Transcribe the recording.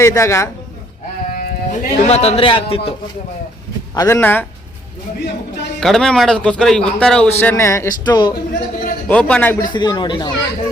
ಇದ್ದಾಗ ತುಂಬ ತೊಂದರೆ ಆಗ್ತಿತ್ತು. ಅದನ್ನು ಕಡಿಮೆ ಮಾಡೋದಕ್ಕೋಸ್ಕರ ಈ ಉತ್ತರ ಉಷನ್ನೇ ಎಷ್ಟು ಓಪನ್ ಆಗಿ ಬಿಡಿಸಿದೀವಿ ನೋಡಿ ನಾವು.